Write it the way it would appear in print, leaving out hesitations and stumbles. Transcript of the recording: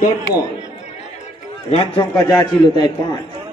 Dot ball. Run সংখ্যা যা ছিল তাই 5।